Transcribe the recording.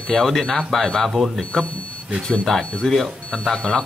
Kéo điện áp 3,3V để cấp, để truyền tải cái dữ liệu data clock.